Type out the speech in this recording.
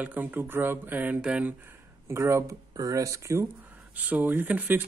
Welcome to Grub and then Grub Rescue. So you can fix